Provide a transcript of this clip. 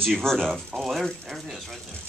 You've heard of. Oh, there it is, right there.